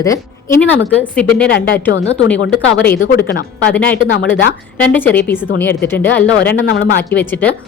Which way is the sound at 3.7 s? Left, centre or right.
Centre.